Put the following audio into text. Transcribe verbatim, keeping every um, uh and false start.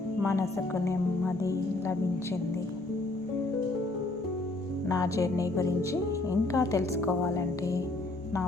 మనసుకు నెమ్మది లభించింది. నా జర్నీ గురించి ఇంకా తెలుసుకోవాలంటే నా.